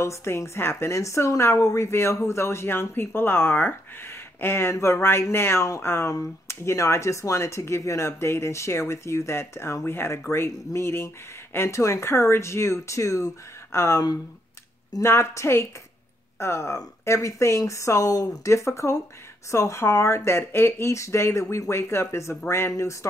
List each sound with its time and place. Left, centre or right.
0.0 s a woman's voice: left
15.0 s a woman's voice: left